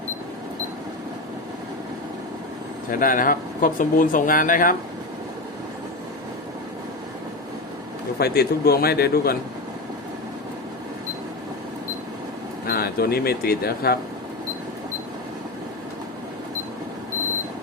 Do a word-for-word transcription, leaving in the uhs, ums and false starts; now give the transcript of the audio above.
ใช้ได้นะครับ ครบสมบูรณ์ส่งงานได้ครับ ดูไฟติดทุกดวงไหมเดี๋ยวดูก่อน อ่า ตัวนี้ไม่ติดนะครับ